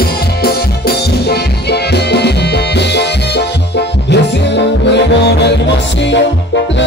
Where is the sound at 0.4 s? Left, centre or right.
Left.